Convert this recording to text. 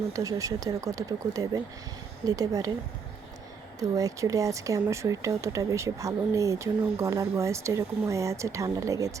মতো সর্ষের তেল কতটুকু দেবেন দিতে পারেন। তো অ্যাকচুয়ালি আজকে আমার শরীরটা অতটা বেশি ভালো নেই, এই জন্য গলার ভয়েসটা এরকম হয়ে আছে, ঠান্ডা লেগেছে।